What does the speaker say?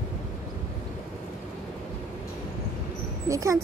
你看。